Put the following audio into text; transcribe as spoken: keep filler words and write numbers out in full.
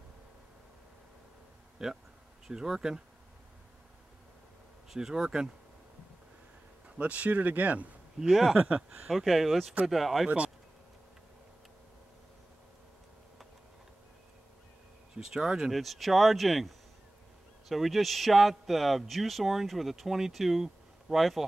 Yeah, she's working. She's working. Let's shoot it again. Yeah. Okay, let's put the iPhone. Let's... She's charging. It's charging. So we just shot the Juice Orange with a twenty-two rifle.